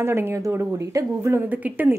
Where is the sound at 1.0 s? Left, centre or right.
Right.